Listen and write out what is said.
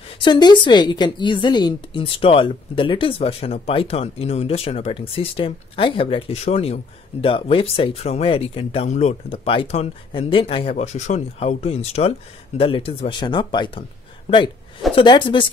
So in this way, you can easily install the latest version of Python in your Windows 10 operating system. I have rightly shown you the website from where you can download the Python, and then I have also shown you how to install the latest version of Python, right? So that's basically.